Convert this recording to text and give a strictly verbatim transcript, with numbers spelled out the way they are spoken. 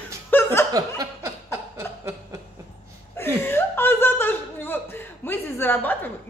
Азат аж у него... Мы здесь зарабатываем.